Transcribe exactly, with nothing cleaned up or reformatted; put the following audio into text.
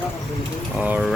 Alright.